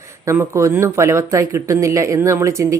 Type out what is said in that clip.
നമുക്കൊന്നും ഫലവത്തായി കിട്ടുന്നില്ല എന്ന് നമ്മൾ ചിന്തിക്കും.